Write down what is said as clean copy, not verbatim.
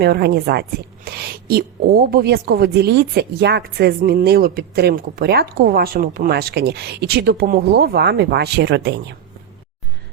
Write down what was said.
Організації. І обов'язково діліться, як це змінило підтримку порядку у вашому помешканні і чи допомогло вам і вашій родині.